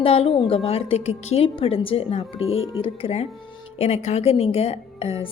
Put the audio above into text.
இருந்தாலும் உங்கள் வார்த்தைக்கு கீழ்ப்படிஞ்சு நான் அப்படியே இருக்கிறேன். எனக்காக நீங்கள்.